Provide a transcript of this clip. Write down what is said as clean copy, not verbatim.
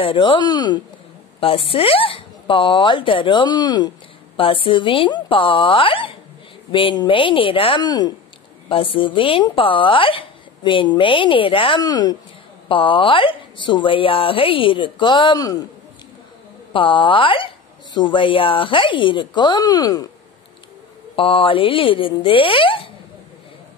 தரும். பசு பால் தரும். பசுவின் பால் வெண்மை நிறம். பசுவின் பால் வெண்மை நிறம். பால் சுவையாக இருக்கும். பால் சுவையாக இருக்கும். பாலில் இருந்து.